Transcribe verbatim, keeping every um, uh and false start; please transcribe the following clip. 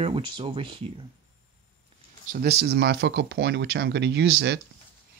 Which is over here. So this is my focal point, which I'm gonna use it.